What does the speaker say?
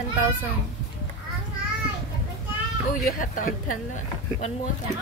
10,000. Oh, you have 10. One more.